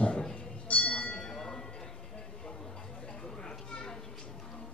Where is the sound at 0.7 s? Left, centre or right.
Left.